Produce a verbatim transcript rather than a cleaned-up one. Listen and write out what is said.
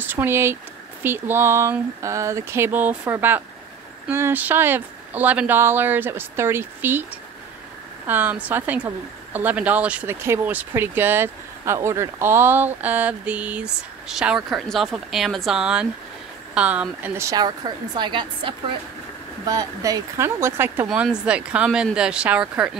twenty-eight feet long. Uh, the cable for about uh, shy of eleven dollars. It was thirty feet. Um, so I think eleven dollars for the cable was pretty good. I ordered all of these shower curtains off of Amazon. Um, and the shower curtains I got separate, but they kind of look like the ones that come in the shower curtain.